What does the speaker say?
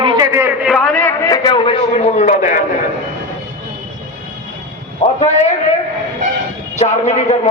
নিজেদের প্রাণের থেকেও বেশি মূল্য দেন। অতএব 4 মিনিটের।